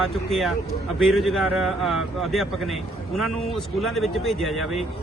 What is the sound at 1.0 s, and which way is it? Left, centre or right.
Speech, centre.